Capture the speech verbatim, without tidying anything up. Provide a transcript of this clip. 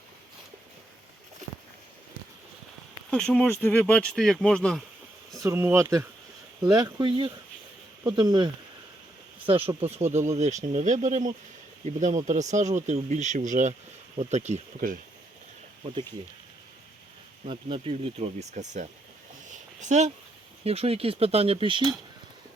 Так що можете ви бачити, як можна сформувати легко їх. Потім ми все, що посходило лишнє, ми виберемо і будемо пересаджувати у більші вже отакі. Покажи. Отакі. На, на півлітрові з касет. Все. Якщо якісь питання, пишіть.